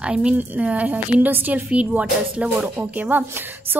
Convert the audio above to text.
ஐ மீன் industrial feet வாட்டர்ஸில் வரும், ஓகேவா? So.